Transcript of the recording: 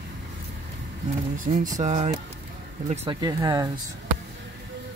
Now this inside, it looks like it has.